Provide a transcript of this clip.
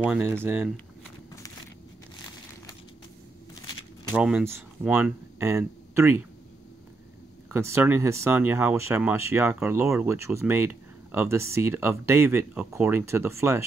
One is in Romans 1 and 3. Concerning his son Yahawashi Mashiach, our Lord, which was made of the seed of David according to the flesh.